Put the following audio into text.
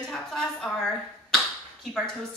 Tap class are keep our toes